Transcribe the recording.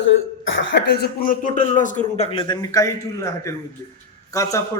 हॉटेलचं पूर्ण total loss करून टाकलं त्यांनी. काही ठेवलं नाही हॉटेलमध्ये. काचा.